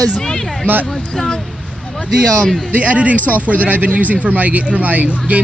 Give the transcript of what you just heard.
The editing software that I've been using for my game.